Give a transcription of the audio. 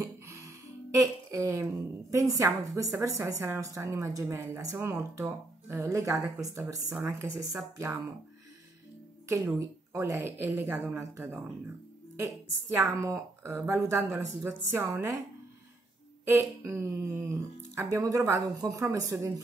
E pensiamo che questa persona sia la nostra anima gemella, siamo molto legati a questa persona, anche se sappiamo che lui o lei è legato a un'altra donna, e stiamo valutando la situazione e abbiamo trovato un compromesso dentro.